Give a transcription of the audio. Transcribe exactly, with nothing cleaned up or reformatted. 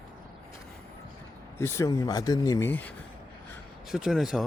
이수영님 아드님이 출전해서.